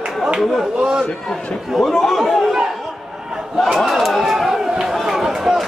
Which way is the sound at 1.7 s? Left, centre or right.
Centre.